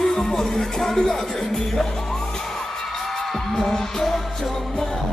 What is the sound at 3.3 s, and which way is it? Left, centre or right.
Music, centre.